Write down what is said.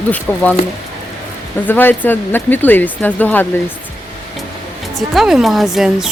Душку в ванну. Називається на кмітливість, на здогадливість. Цікавий магазин.